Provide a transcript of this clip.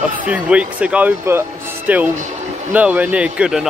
A few weeks ago, but still nowhere near good enough.